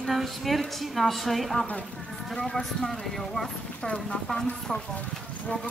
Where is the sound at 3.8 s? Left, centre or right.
Left.